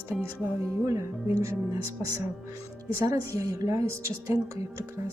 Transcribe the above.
Станіслав і Юля, він же мене спасав. І зараз я являюсь частинкою прекрасної.